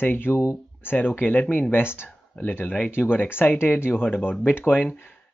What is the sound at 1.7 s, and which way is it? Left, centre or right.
Speech, left.